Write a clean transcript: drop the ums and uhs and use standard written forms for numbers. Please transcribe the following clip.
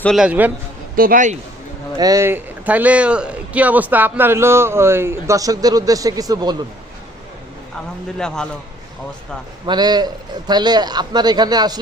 চলে আসবেন। তো ভাই, তাইলে কি অবস্থা আপনার হলো, ওই দর্শকদের উদ্দেশ্যে কিছু বলুন। আলহামদুলিল্লাহ ভালো অবস্থা। মানে তাইলে আপনার এখানে আসলে।